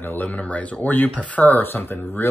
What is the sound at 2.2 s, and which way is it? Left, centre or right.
Mantra, left.